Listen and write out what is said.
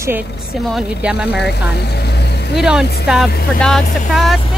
Shit, Simone, you damn American. We don't stop for dogs to cross.